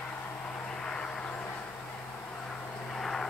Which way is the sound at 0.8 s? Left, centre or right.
Centre.